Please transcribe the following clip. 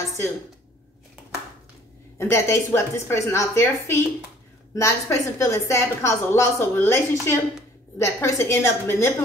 Too. And that they swept this person off their feet. Now this person feeling sad because of loss of relationship. That person end up manipulating.